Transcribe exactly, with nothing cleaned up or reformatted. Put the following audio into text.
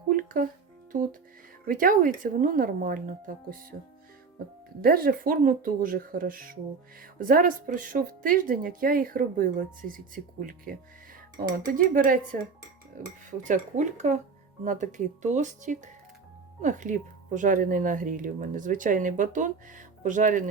Кулька тут. Витягується воно нормально так ось. От, держить форму теж хорошо. Зараз пройшов тиждень, як я їх робила, ці, ці кульки. О, тоді береться е, ця кулька на такий тостик, на хліб, пожарений на грілі. У мене звичайний батон, пожарений.